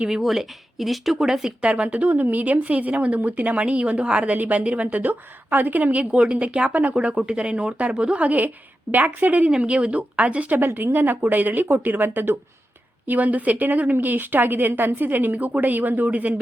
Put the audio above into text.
ಕಿವಿ ಓಲೆ ಇದಿಷ್ಟು ಕೂಡ ಸಿಗ್ತಾ ಇರುವಂಥದ್ದು. ಒಂದು ಮೀಡಿಯಂ ಸೈಜಿನ ಒಂದು ಮುತ್ತಿನ ಮಣಿ ಈ ಒಂದು ಹಾರದಲ್ಲಿ ಬಂದಿರುವಂಥದ್ದು. ಅದಕ್ಕೆ ನಮಗೆ ಗೋಲ್ಡಿಂದ ಕ್ಯಾಪನ್ನು ಕೂಡ ಕೊಟ್ಟಿದ್ದಾರೆ, ನೋಡ್ತಾ ಇರ್ಬೋದು. ಹಾಗೆ ಬ್ಯಾಕ್ ಸೈಡಲ್ಲಿ ನಮಗೆ ಒಂದು ಅಡ್ಜಸ್ಟಬಲ್ ರಿಂಗನ್ನು ಕೂಡ ಇದರಲ್ಲಿ ಕೊಟ್ಟಿರುವಂಥದ್ದು. ಈ ಒಂದು ಸೆಟ್ ಏನಾದರೂ ನಿಮಗೆ ಇಷ್ಟ ಆಗಿದೆ ಅಂತ ಅನಿಸಿದ್ರೆ ನಿಮಗೂ ಕೂಡ ಈ ಒಂದು ಡಿಸೈನ್.